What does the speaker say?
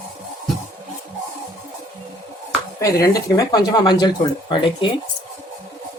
இப்போ இது ரெண்டுத்துக்குமே கொஞ்சமாக மஞ்சள் தூள் வடைக்கு.